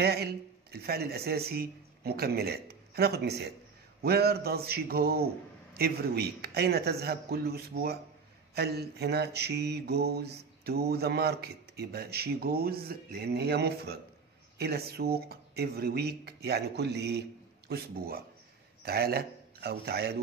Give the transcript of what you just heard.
فاعل، الفعل الأساسي، مكملات. هناخد مثال: Where does she go every week؟ أين تذهب كل أسبوع؟ قال هنا she goes to the market، يبقى she goes لأن هي مفرد، إلى السوق، every week يعني كل إيه؟ أسبوع. تعالى أو تعالوا.